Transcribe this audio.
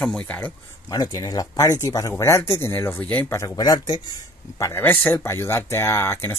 Son muy caros. Bueno, tienes los Parity para recuperarte, tienes los VJ para recuperarte, un par de Vessel para ayudarte a que no